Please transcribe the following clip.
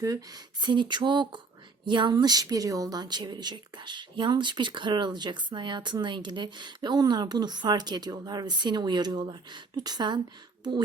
Seni çok yanlış bir yoldan çevirecekler. Yanlış bir karar alacaksın hayatınla ilgili ve onlar bunu fark ediyorlar ve seni uyarıyorlar. Lütfen bu